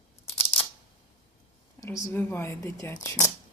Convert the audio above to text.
Розвиває дитячу.